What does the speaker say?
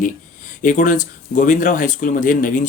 एकूणच गोविंदराव हायस्कूलमध्ये नवीन.